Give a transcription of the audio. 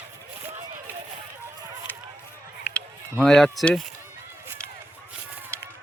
ঘোড়া যাচ্ছে।